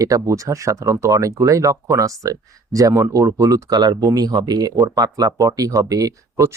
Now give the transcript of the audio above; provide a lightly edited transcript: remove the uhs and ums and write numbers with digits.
এটা বোঝার সাধারণত অনেকগুলাই লক্ষণ আছে, যেমন ওর হলুদ কালার বমি হবে, ওর পাতলা পটি হবে, প্রচুর।